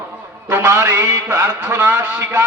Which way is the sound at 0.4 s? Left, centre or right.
Right.